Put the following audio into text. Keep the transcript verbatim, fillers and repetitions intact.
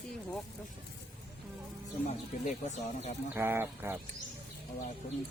สี่หก ส่วนมากจะเป็นเลขพศนะครับเนาะ ครับครับ เพราะว่าคน